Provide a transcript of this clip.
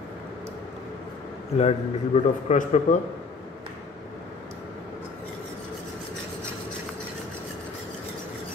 We'll add a little bit of crushed pepper.